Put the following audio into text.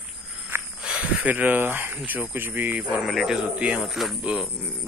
फिर जो कुछ भी फॉर्मेलिटीज़ होती है, मतलब।